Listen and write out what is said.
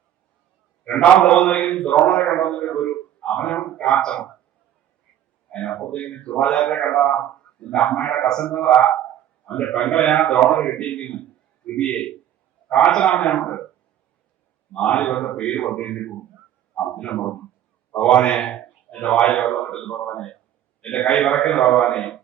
രണ്ടാമത് വന്നിരിക്കുന്ന ദ്രോണരെ കണ്ടതിന്റെ ഗുരു, അവനെ നമുക്ക് കാച്ചണം. അതിനപ്പുറത്തേക്ക് കൃപാചാര്യരെ കണ്ട നിന്റെ അമ്മയുടെ കസൻ ബ്രദറാ, അവന്റെ പെങ്ങളെയാണ് ദ്രോണർ കെട്ടിയിരിക്കുന്നത്, കൃപിയെ കാച്ചണം അവനെ നമുക്ക്. നാല് പേരുടെ പേര് പറഞ്ഞു കഴിഞ്ഞപ്പോ അർജുനൻ പറഞ്ഞു, ഭഗവാനെ, എന്റെ വായിൽ വെള്ളം കിട്ടുന്നു ഭഗവാനെ, എന്റെ കൈ വിറയ്ക്കുന്നു ഭഗവാനെ.